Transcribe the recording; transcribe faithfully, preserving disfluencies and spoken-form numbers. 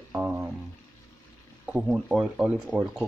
Um, Cohune oil, olive oil.